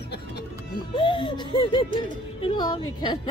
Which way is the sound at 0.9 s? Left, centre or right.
Left.